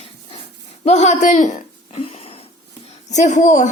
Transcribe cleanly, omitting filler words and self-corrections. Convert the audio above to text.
Багато цих.